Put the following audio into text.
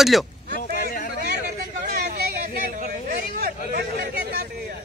लो।